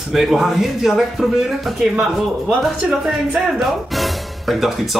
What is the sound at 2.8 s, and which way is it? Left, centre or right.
Speech, right.